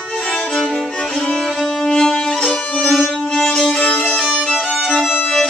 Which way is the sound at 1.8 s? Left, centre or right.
Left.